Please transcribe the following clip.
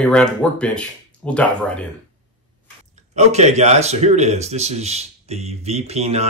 Around the workbench, we'll dive right in. Okay guys, so here it is. This is the VP9